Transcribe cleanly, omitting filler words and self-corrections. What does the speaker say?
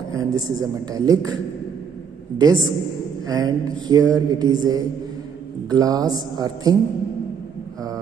And this is a metallic disc, and here it is a glass earthing.